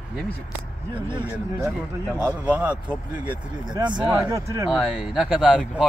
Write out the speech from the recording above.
Yemeyecek misin? Yer, yer, yiyecek orada yer. Abi bana topluyor getiriyor. Ben buna götürüyorum. Ay ne kadar hoş.